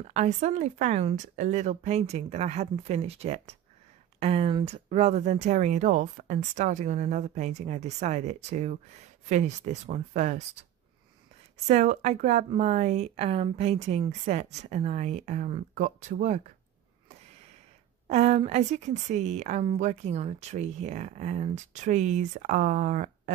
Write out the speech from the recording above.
I suddenly found a little painting that I hadn't finished yet. And rather than tearing it off and starting on another painting, I decided to finish this one first. So I grabbed my painting set and I got to work. As you can see, I'm working on a tree here, and trees are